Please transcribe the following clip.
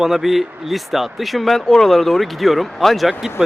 Bana bir liste attı. Şimdi ben oralara doğru gidiyorum. Ancak gitmeden